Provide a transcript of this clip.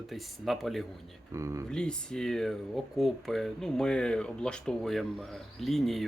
На полігоні. В лісі, окопи. Ну, ми облаштовуємо лінію.